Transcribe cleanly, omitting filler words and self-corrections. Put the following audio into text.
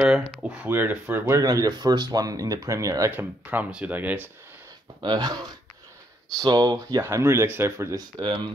Oof, we're the first. We're gonna be the first one in the premiere. I can promise you that, guys. So yeah, I'm really excited for this.